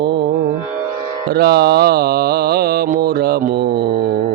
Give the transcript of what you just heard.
Ram Ram.